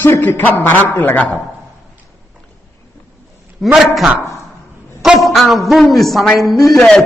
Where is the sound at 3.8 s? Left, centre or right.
Centre.